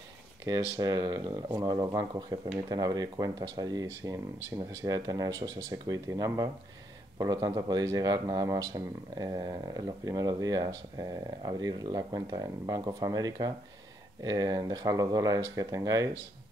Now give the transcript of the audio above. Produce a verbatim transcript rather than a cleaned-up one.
Que es el, uno de los bancos que permiten abrir cuentas allí sin, sin necesidad de tener Social Security Number. Por lo tanto, podéis llegar nada más en, eh, en los primeros días, eh, abrir la cuenta en Bank of America, eh, dejar los dólares que tengáis.